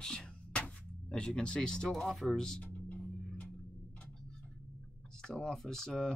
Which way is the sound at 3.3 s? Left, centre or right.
Left.